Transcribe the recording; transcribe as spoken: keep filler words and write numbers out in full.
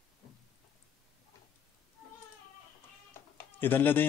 إذا لدينا.